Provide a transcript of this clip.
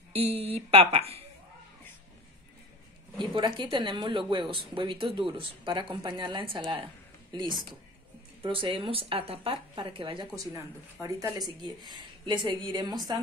Y papa. Y por aquí tenemos los huevos, huevitos duros, para acompañar la ensalada. Listo. Procedemos a tapar para que vaya cocinando. Ahorita le seguiré mostrando.